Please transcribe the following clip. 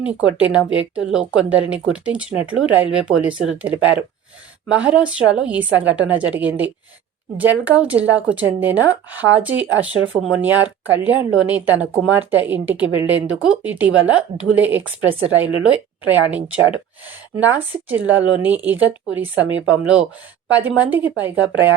కొట్టిన వ్యక్తుల్లో కొందరిని గుర్తించినట్లు రైల్వే పోలీసులు తెలిపారు. మహారాష్ట్రలో ఈ సంఘటన జరిగింది. జల్గావ్ జిల్లాకు చెందిన హాజీ అష్రఫ్ మునియార్ కళ్యాణ్లోని తన కుమార్తె ఇంటికి వెళ్లేందుకు ఇటీవల ధులే ఎక్స్ప్రెస్ రైలులో ప్రయాణించాడు. నాసిక్ జిల్లాలోని ఇగత్పురి సమీపంలో 10 మందికి పైగా